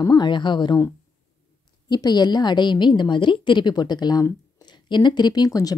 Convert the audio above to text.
அழகாக வரும். இப்போ எல்லா அடையுமே இந்த மாதிரி திருப்பி போட்டுக்கலாம். எண்ணெய் திருப்பியும் கொஞ்சம்.